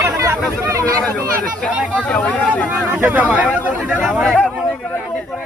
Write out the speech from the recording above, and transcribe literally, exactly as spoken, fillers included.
কিসের জামাই?